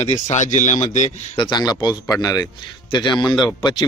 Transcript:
6 जिल्ह्यामध्ये तर चांगला पाऊस पडणार आहे. त्याच्यानंतर पश्चिम.